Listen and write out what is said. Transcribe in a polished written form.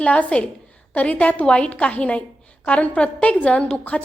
असेल तरी त्यात वाईट काही नाही, कारण प्रत्येकजण दुःखाच्या.